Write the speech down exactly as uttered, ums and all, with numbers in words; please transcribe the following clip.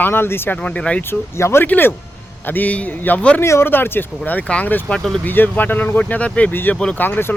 ప్రాణాలు తీసేటువంటి రైట్స్ ఎవరికి లేవు. అది ఎవరిని ఎవరు దాడి చేసుకోకూడదు. అది కాంగ్రెస్ పార్టీ వాళ్ళు బీజేపీ పార్టీ వాళ్ళని కొట్టినా తప్పే, బీజేపీ వాళ్ళు కాంగ్రెస్.